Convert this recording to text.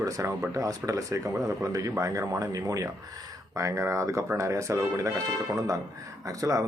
சிரமப்பட்டு ஹாஸ்பிட்டலில் சேர்க்கும்போது அந்த குழந்தைக்கு பயங்கரமான நிமோனியா, பயங்கர. அதுக்கப்புறம் நிறையா செலவு பண்ணி தான் கஷ்டப்பட்டு கொண்டு வந்தாங்க. ஆக்சுவலாக.